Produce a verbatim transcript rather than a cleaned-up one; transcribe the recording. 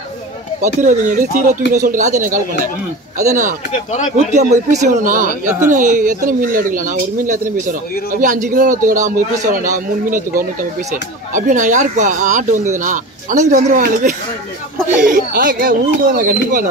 பத்து இருபது சீரோ தூக்கிடும் சொல்லிட்டு ராஜா கால் பண்ணேன். அதாண்ணா நூற்றி ஐம்பது பீஸ் வேணும்ண்ணா, எத்தனை எத்தனை மீனில் எடுக்கலாம்ண்ணா? ஒரு மீனில் எத்தனை பீஸ் வரும்? அப்படியே அஞ்சு கிலோ எடுத்துக்கோடா, ஐம்பது பீஸ் வரும்ண்ணா, மூணு மீன் எடுத்துக்கோ, நூற்றம்பது பீஸ். அப்படியே நான் யாருக்கு ஆட்டோ வந்ததுண்ணா அண்ணங்கிட்ட வந்துருவான் நாளைக்கு. ஆ ஊர் தான் கண்டிப்பாண்ணா.